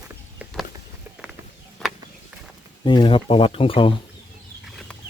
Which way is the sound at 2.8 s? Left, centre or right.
Centre.